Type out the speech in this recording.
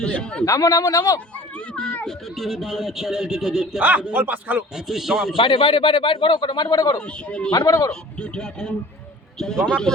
নামো নামো নামো। টিভি বাংলা চ্যানেলটিতে দেখতে বল পাস খালো। বাইরে বাইরে বাইরে বাইরে, বড় করো, মাঠ বড় করো, মাঠ বড় করো। জমা।